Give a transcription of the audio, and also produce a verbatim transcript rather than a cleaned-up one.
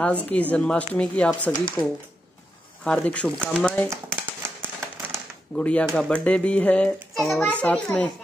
आज की इस जन्माष्टमी की आप सभी को हार्दिक शुभकामनाएं। गुड़िया का बर्थडे भी है और साथ में।